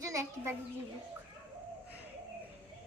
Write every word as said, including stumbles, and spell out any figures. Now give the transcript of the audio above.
একই বাড়ির লোক।